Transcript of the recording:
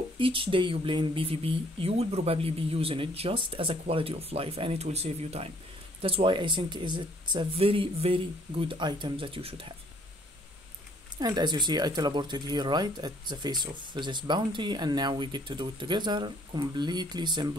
Each day you play in PvP, you will probably be using it just as a quality of life, and it will save you time. That's why I think it's a very, very good item that you should have. And as you see, I teleported here right at the face of this bounty, and now we get to do it together. Completely simple.